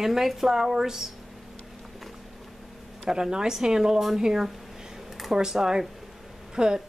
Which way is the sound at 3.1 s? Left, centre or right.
Centre.